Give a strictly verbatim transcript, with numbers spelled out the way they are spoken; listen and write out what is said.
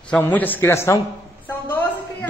São muitas crianças? São? São doze crianças.